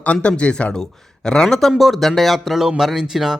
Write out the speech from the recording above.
అంతం చేశాడు. రణతంబోర్ దండయాత్రలో మరణించిన